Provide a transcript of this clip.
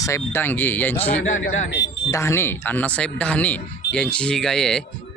साहेब डांगे यांची, ढाणे, अण्णासाहेब ढाणे यांची ही गाय आहे.